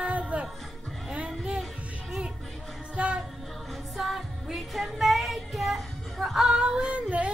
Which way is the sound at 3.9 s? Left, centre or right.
Centre.